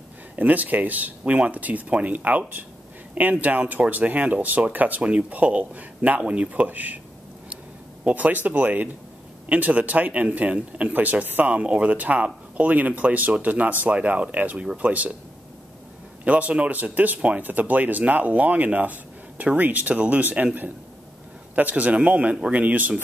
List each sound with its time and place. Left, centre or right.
0.4 s speech: centre
8.0 s speech: centre
16.3 s speech: centre
21.5 s speech: centre